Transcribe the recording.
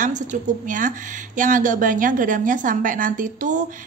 Secukupnya, yang agak banyak garamnya sampai nanti tuh.